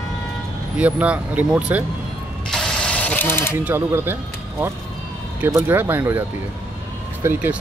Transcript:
ये अपना रिमोट से अपना मशीन चालू करते हैं और केबल जो है बाइंड हो जाती है। इस तरीके से।